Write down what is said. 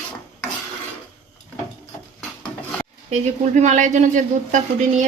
এই যে কুলফি মালাইয়ের জন্য যে দুধটা ফুটিয়ে নিয়ে।